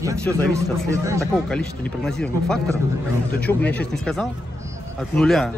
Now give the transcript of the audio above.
Все зависит от такого количества непрогнозируемых факторов, то что бы я сейчас не сказал, от нуля.